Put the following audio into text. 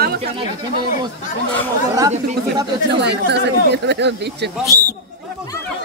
Depende de vos, depende de vos. Rápido, rápido.